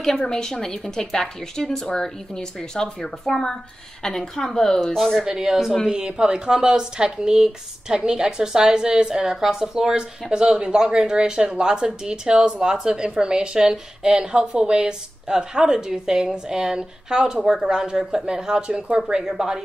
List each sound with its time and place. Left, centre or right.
0.3 s a woman's voice: centre
5.2 s a woman's voice: centre
5.9 s a woman's voice: right